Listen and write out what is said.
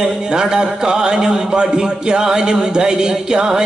നടക്കാനും പഠിക്കാനും ധരിക്കാനും.